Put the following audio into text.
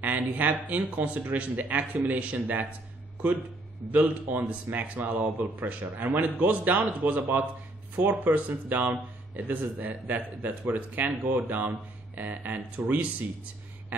And you have in consideration the accumulation that could build on this maximum allowable pressure. And when it goes down, it goes about 4% down. This is that's where it can go down and to reseat.